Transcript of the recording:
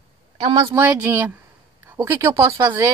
É umas moedinhas. O que que eu posso fazer?